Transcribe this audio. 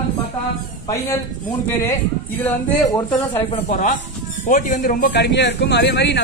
பார்த்தா ஃபைனல் 3 பேரு. இதுல வந்து ஒருத்தர் தான் செலக்ட் பண்ண போறோம். போட்டி வந்து ரொம்ப கடுமையா இருக்கும். அதே மாதிரி.